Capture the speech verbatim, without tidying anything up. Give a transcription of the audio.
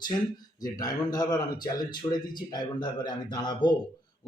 যে ডায়মন্ড হারবার আমি চ্যালেঞ্জ ছুড়ে দিয়েছি, ডায়মন্ড হারবারে আমি দাঁড়াবো।